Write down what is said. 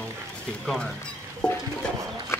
Cem koj.